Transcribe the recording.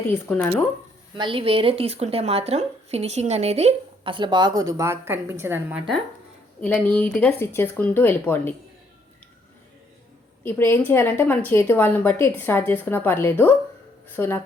తీసుకున్నాను. మళ్ళీ వేరే తీసుకుంటే మాత్రం ఫినిషింగ్ అనేది అసలు బాగోదు, బాగా కనిపించదు అనమాట. ఇలా నీట్గా స్టిచ్ చేసుకుంటూ వెళ్ళిపోండి. ఇప్పుడు ఏం చేయాలంటే మన చేతి వాళ్ళని బట్టి ఎటు స్టార్ట్ చేసుకున్నా పర్లేదు. సో నాకు